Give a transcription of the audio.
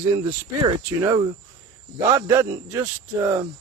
In the Spirit, you know, God doesn't just